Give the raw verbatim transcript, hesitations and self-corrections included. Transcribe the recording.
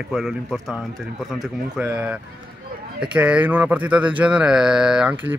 È quello l'importante, l'importante comunque è che in una partita del genere anche gli